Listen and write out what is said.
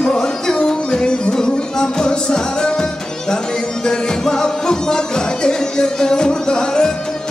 Μορτιού με βρουν να μποσάρε, τα νυν τέρημα που μακρά και ουρτάρε.